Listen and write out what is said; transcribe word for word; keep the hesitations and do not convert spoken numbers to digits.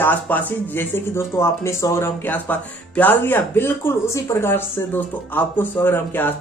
आसपास ही, जैसे कि दोस्तों आपने सौ ग्राम के आसपास प्याज लिया, बिल्कुल उसी प्रकार से दोस्तों आपको सौ ग्राम के आसपास।